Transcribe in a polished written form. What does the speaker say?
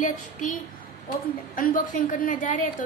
की अनबॉक्सिंग करने जा रहे हैं। तो।